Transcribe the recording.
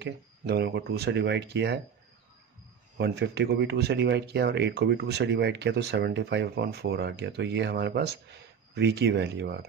ठीक है, दोनों को 2 से डिवाइड किया है, 150 को भी 2 से डिवाइड किया और 8 को भी 2 से डिवाइड किया तो 75/4 आ गया। तो ये हमारे पास v की वैल्यू आ गई।